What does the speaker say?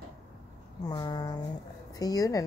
Mà phía dưới này.